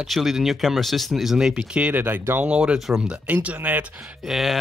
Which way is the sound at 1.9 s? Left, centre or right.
Right.